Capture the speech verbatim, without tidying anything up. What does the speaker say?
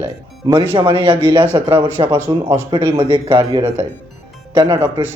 आहे. मनीषा माने या गेल्या सतरा वर्षापासून हॉस्पिटलमध्ये कार्यरत आहेत. त्यांना डॉक्टर.